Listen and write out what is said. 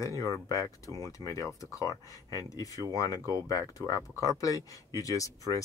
Then you are back to multimedia of the car. And if you want to go back to Apple CarPlay, you just press.